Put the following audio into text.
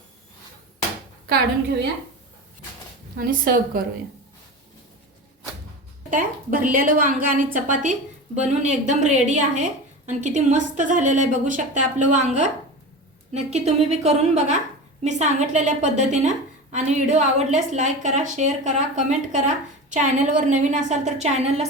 काढून घेऊया आणि सर्व करूया. काय भरलेलं वांग आणि चपाती बनवून एकदम रेडी आहे आणि किती मस्त झालेलं आहे बघू शकता आपलं वांग. नक्की तुम्ही बी करून बघा मी सांगितलेल्या पद्धतीनं. आणि व्हिडिओ आवडल्यास लाईक करा, शेअर करा, कमेंट करा. चॅनलवर नवीन असाल तर चॅनलला.